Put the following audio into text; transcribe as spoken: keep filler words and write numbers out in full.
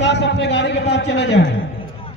अपने गाड़ी के पास चले जाए।